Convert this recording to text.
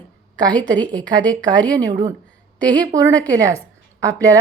काहीतरी एखादे कार्य निवडून तेही पूर्ण केल्यास आपल्याला.